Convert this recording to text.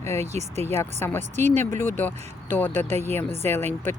їсти як самостійне блюдо, то додаємо зелень.